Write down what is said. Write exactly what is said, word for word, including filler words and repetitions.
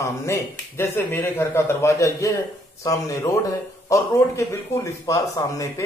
सामने, जैसे मेरे घर का दरवाजा ये है, सामने रोड है और रोड के बिल्कुल इस पार सामने पे।